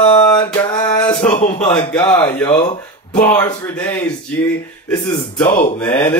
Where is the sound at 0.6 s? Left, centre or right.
Centre.